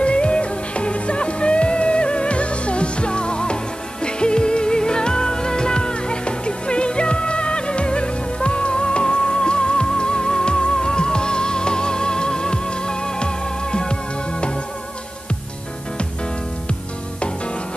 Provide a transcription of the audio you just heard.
It's a feeling so strong. The heat of the night keeps me yearning for more.